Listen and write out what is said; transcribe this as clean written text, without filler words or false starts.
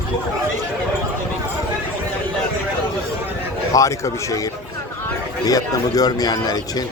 Harika bir şehir. Vietnam'ı görmeyenler için.